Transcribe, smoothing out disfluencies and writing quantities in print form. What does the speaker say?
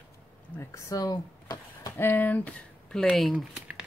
like so, and playing.